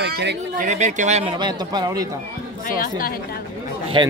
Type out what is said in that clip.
¿Quieres ver que vaya? Me lo vaya a topar ahorita. Ahí está Genaro.